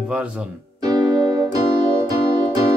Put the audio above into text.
Version.